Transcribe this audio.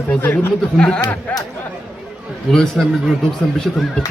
Fazla vurmadı, fındık var. Dolayısıyla biz bunu 95'e tam.